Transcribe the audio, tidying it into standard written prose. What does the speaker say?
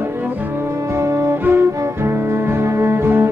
(no speech)